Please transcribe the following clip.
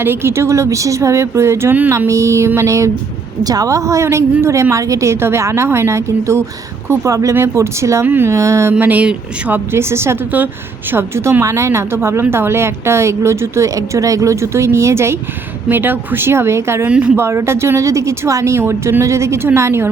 আর এই কিটোগুলো বিশেষভাবে প্রয়োজন। আমি মানে যাওয়া হয় অনেক দিন ধরে মার্কেটে, তবে আনা হয় না, কিন্তু খুব প্রবলেমে পড়ছিলাম। মানে সব ড্রেসের সাথে তো সব জুতো মানায় না, তো ভাবলাম তাহলে একটা এগুলো জুতো, একজোড়া এগুলো জুতোই নিয়ে যাই, মেয়েটাও খুশি হবে। কারণ বড়োটার জন্য যদি কিছু আনি, ওর জন্য যদি কিছু না আনি, ওর।